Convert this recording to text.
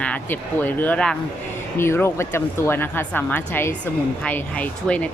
าเจ็บป่วยเรื้อรังมีโรคประจำตัวนะคะ สามารถใช้สมุนไพรไทยช่วยใน